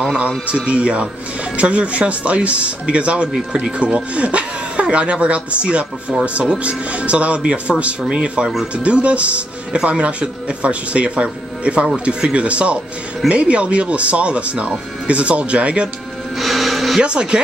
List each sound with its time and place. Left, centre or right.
0.6 s speech: right
16.3 s music: centre
17.0 s speech: centre